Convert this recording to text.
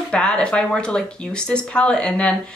Bad if I were to like use this palette and then